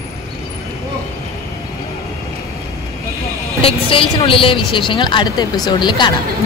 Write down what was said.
ടെക്സ്റ്റൈൽസിനുള്ളിലെ വിശേഷങ്ങൾ അടുത്ത എപ്പിസോഡിൽ കാണാം.